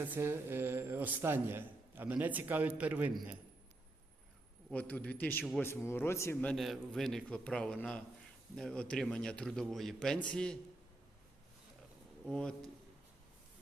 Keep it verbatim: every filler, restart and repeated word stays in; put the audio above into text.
Це е, останнє, а мене цікавить первинне. От у дві тисячі восьмому році в мене виникло право на е, отримання трудової пенсії. От.